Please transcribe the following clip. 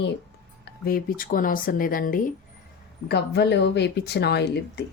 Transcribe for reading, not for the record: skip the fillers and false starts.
వేపించుకోని అవసరం లేదండి, గవ్వలు వేపించిన ఆయిల్ ఇది.